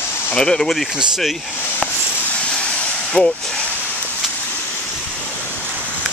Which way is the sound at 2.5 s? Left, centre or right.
Centre.